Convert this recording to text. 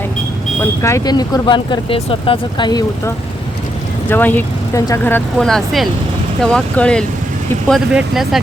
पण काय त्यांनी कुर्बान करते, स्वतःचं काही होतं. जेव्हा ही त्यांच्या घरात कोण असेल तेव्हा कळेल की पद भेटण्यासाठी.